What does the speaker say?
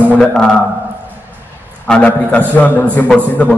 A la aplicación de un 100%.